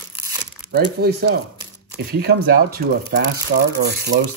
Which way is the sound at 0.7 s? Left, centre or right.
Right.